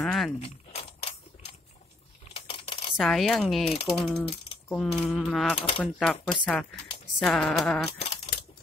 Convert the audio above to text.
Sayang eh kung makakapunta ko sa.